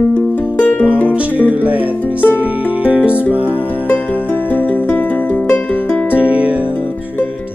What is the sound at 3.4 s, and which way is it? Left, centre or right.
Music, right.